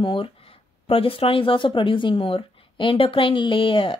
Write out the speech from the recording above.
More. Progesterone is also producing more. Endocrine layer.